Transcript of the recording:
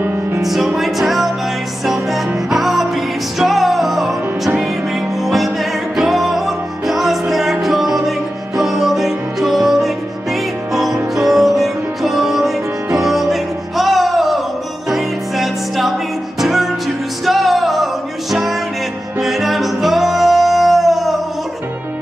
And so I tell myself that I'll be strong, dreaming when they're gone, 'cause they're calling, calling, calling me home, calling, calling, calling home. The lights that stop me turn to stone. You shine it when I'm alone.